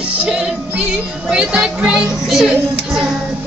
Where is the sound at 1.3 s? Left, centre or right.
Centre.